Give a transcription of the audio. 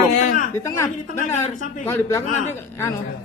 Di tengah, benar. Kalau di belakang nanti anu.